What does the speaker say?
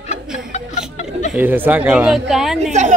Y se saca, va. Tengo carne.